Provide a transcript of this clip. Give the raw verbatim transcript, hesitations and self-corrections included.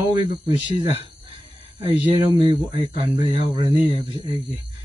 ꯍꯧꯈꯤꯕ ꯄꯨꯟꯁꯤꯗ ꯑꯩ ꯖꯦꯔꯣꯃꯤꯕꯨ ꯑꯩ ꯀꯟꯕ ꯌꯥꯎꯈ꯭ꯔꯅꯤ ꯍꯥꯏꯕꯁꯤ ꯑꯩꯒꯤ।